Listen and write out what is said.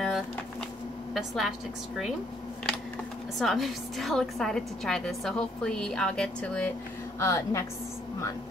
Bestlashextreme. So I'm still excited to try this. So hopefully I'll get to it next month.